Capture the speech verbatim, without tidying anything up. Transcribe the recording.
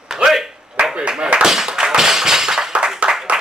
Hoi! Oké, maar.